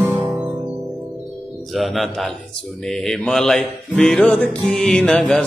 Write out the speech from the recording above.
जनताले चुने मलाई विरोध किन गर्छ?